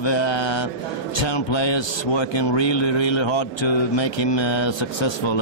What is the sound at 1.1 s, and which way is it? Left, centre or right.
A man's voice, left.